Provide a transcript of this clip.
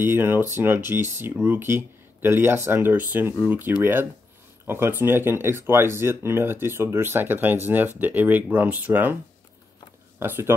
Un autre Synergy ici, Rookie de Lias Anderson, Rookie Red. On continue avec une Exquisite numérotée sur 299 de Eric Bromstrom. Ensuite, on